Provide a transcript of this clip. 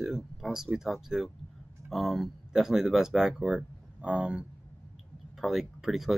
Two, possibly top two. Definitely the best backcourt. Probably pretty close.